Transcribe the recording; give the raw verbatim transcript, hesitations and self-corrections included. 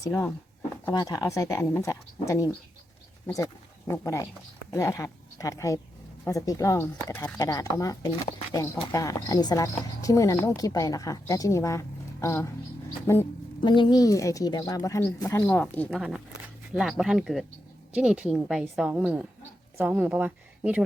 สิลอง เพราะว่าถ้าเอาใส่แต่อันนี้มันจะมันจะนิ่ม มันจะยกบ่ได้ก็เลยเอาถาดถาดไข่พลาสติกรองกระถาดกระดาษเอามาเป็นแป้งเพาะกล้าอันนี้สลัดที่มือนั้นลงคลิปไปละค่ะ แต่ที่นี่ว่าเออ มันมันยังมีไอทีแบบว่าบ่ทันบ่ทันงอกอีกเนาะค่ะเนาะ รากบ่ทันเกิดที่นี่ทิ้งไปสองมือสองมือเพราะว่ามีธุ